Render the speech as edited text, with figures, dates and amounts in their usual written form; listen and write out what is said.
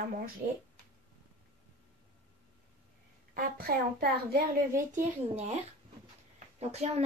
À manger. Après, on part vers le vétérinaire. Donc là, on